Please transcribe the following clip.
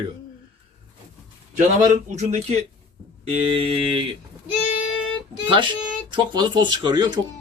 Canavarın ucundaki taş çok fazla toz çıkarıyor. Çok.